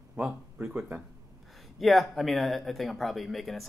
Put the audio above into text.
Well, pretty quick then. Yeah, I mean, I think I'm probably making it